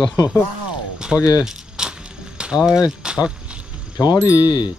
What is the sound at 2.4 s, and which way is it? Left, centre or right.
Speech, right.